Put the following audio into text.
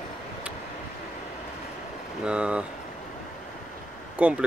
Комплекс.